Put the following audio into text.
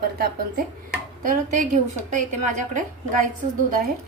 वापरता आपण ते, तर ते घेऊ शकता. इथे माझ्याकडे गाईचंच दूध आहे.